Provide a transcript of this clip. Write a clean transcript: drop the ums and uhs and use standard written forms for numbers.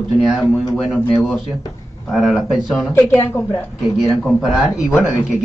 Oportunidades, muy buenos negocios para las personas que quieran comprar. Que quieran comprar y bueno, el que